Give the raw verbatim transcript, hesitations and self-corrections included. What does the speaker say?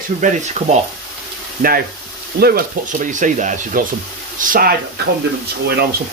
Ready to come off. Now, Lou has put some, you see there, she's got some side condiments going on, some.